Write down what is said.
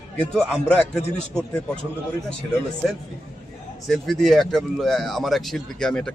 কিন্তু আমরা একটা জিনিস করতে পছন্দ করি না, সেটা হলো সেলফি। সেলফি দিয়ে একটা আমার এক শিল্পীকে আমি একটা